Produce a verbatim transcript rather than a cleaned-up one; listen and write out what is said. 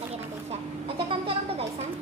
Lagyan natin siya. Tansya-tansya lang to guys, ha?